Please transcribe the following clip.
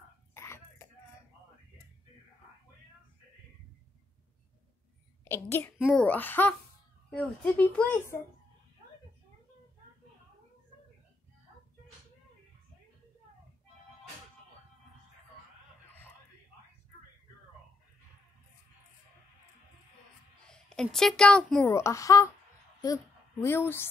And get more Hot Wheels Zippy playsets. And check out more Hot Wheels.